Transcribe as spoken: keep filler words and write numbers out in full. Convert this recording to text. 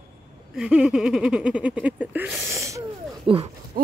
Uh.